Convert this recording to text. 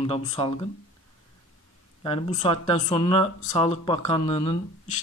Bu salgın. Yani bu saatten sonra Sağlık Bakanlığı'nın işte